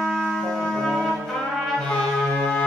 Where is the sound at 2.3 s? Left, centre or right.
Centre.